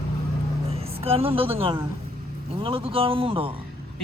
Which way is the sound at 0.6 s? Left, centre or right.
Centre.